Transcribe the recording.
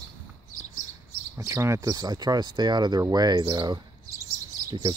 I try to stay out of their way though, because